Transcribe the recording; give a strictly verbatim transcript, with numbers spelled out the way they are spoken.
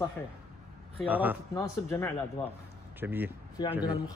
صحيح، خيارات أها. تناسب جميع الأذواق. جميل. في عندنا جميل.